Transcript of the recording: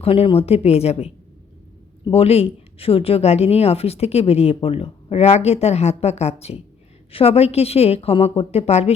ক্ষণের মধ্যে পেয়ে যাবে। বলেই সূর্য গাড়ি নিয়ে অফিস থেকে বেরিয়ে পড়ল। রাগে তার হাত পা কাঁপছে। সবাইকে সে ক্ষমা করতে পারবে।